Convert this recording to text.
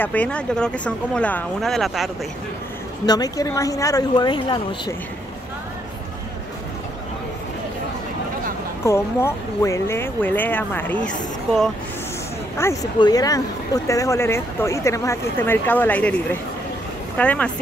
Apenas yo creo que son como la 1 de la tarde. No me quiero imaginar hoy jueves en la noche. Cómo huele, huele a marisco. Ay, si pudieran ustedes oler esto. Y tenemos aquí este mercado al aire libre. Está demasiado.